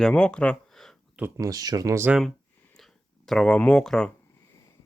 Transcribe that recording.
Мокра, тут у нас чорнозем, трава мокра.